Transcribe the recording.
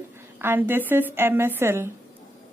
And this is MSL.